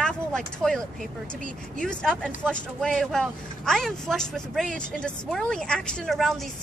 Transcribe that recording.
Like toilet paper to be used up and flushed away, while I am flushed with rage into swirling action around these.